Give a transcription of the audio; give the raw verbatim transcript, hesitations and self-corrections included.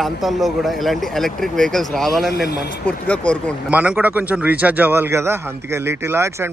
ప్రాంతాల్లో కూడా ఇలాంటి ఎలక్ట్రిక్ వెహికల్స్ రావాలని నేను మనస్ఫూర్తిగా కోరుకుంటున్నాను. మనం కూడా కొంచెం రీఛార్జ్ అవ్వాలి కదా, అందుకే little arts and.